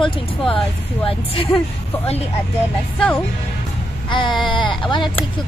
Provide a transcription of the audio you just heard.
Whole 24 hours if you want, for only $1. So I want to take you